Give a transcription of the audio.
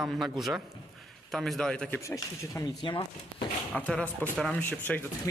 Tam na górze. Tam jest dalej takie przejście, gdzie tam nic nie ma. A teraz postaramy się przejść do tych